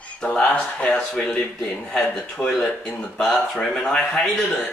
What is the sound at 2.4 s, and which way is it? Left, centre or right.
A man's voice, centre.